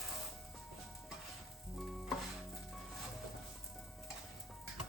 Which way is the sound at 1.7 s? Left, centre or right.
Centre.